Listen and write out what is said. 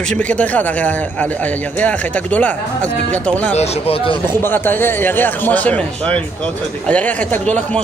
משתמשים בקטע אחד, הרי הירח הייתה גדולה, אז בבריאת העולם, ברוך הוא ברא את הירח כמו השמש. הירח הייתה גדולה כמו